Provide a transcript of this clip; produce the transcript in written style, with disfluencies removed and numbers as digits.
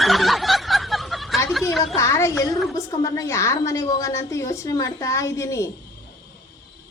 ಅದಕ್ಕೆ ಇವಾಗ ಖಾರ ಎಲ್ಲಿ ರುಬ್ಬಿಸ್ಕೊಂಬರ್ನ, ಯಾರ ಮನೆಗೆ ಹೋಗೋಣ ಅಂತ ಯೋಚನೆ ಮಾಡ್ತಾ ಇದ್ದೀನಿ.